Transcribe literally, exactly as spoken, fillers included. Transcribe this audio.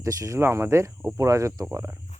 উদ্দেশ্য ছিল আমাদের উপর রাজত্ব করার।